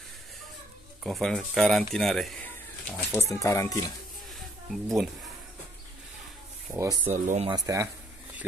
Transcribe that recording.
Conform carantinare. Am fost în carantină. Bun. O să luăm astea și